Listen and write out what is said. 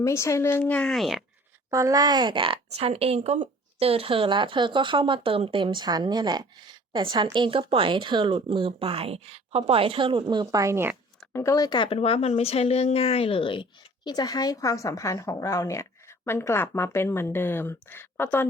ไม่ใช่เรื่องง่ายอะ ตอนแรกอะฉันเองก็เจอเธอแล้ว เธอก็เข้ามาเติมเต็มฉันเนี่ยแหละ แต่ฉันเองก็ปล่อยให้เธอหลุดมือไป พอปล่อยให้เธอหลุดมือไปเนี่ย มันก็เลยกลายเป็นว่ามันไม่ใช่เรื่องง่ายเลย ที่จะให้ความสัมพันธ์ของเราเนี่ย มันกลับมาเป็นเหมือนเดิม พอตอน